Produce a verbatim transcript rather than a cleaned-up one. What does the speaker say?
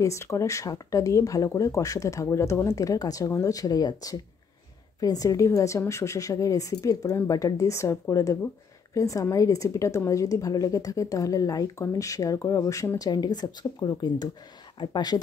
Paste করা শাকটা দিয়ে ভালো করে কষাতে থাকবো যতক্ষণ না তেলের কাঁচা গন্ধ ছেড়ে যাচ্ছে। ফ্রেন্ডস, রেডি হয়ে গেছে আমার সর্ষে শাকের রেসিপি। এরপর আমি বাটার দিয়ে সার্ভ করে দেবো। ফ্রেন্ডস, আমার এই রেসিপিটা তোমাদের যদি ভালো লেগে থাকে তাহলে like, comment, share করো। অবশ্যই আমার চ্যানেলটিকে সাবস্ক্রাইব করো কিন্তু। আর পাশে।